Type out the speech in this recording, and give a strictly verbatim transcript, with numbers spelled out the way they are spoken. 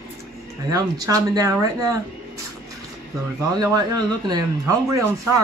And I'm chopping down right now. So if all y'all out there looking and hungry, I'm sorry.